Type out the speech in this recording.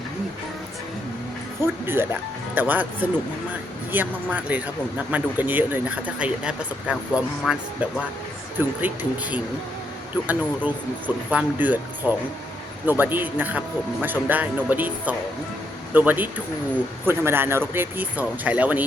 โคตรเดือดอะแต่ว่าสนุกมากๆ เยี่ยมมากๆเลยครับผมนะมาดูกันเยอะๆเลยนะครับถ้าใครอยากได้ประสบการณ์ความมันแบบว่าถึงพริกถึงขิง ทุกอณูรูขุมขนความเดือดของ Nobody นะครับผมมาชมได้ Nobody 2 Nobody 2 คนธรรมดานรกเรียกพี่2ฉายแล้ววันนี้